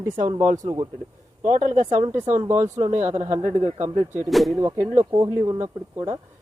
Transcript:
27 బాల్స్లో కొట్టాడు. టోటల్గా 77 బాల్స్లోనే అతను 100 కంప్లీట్ చేయడం జరిగింది. ఒక ఎండ్లో కోహ్లీ ఉన్నప్పటికి కూడా.